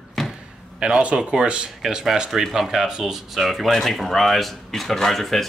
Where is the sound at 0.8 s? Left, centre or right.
Centre.